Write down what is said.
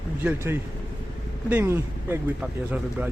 Spółdzielczej Gdyni, jakby papieża wybrali.